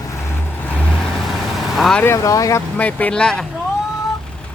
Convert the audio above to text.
เรียบร้อยครับ ไม่เป็นแล้ว